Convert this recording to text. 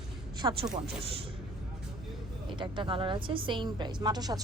750। এটা একটা কালার আছে, সেম প্রাইস, মাত্র 700।